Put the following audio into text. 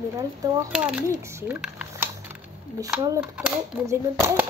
Emerald το έχω ανοίξει. Μισό λεπτό μου δίνετε.